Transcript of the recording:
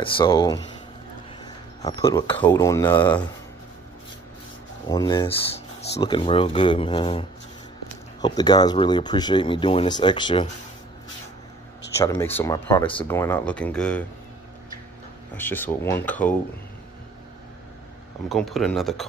So I put a coat on this. It's looking real good, man. Hope the guys really appreciate me doing this extra. Just try to make so my products are going out looking good. That's just with one coat. I'm gonna put another coat.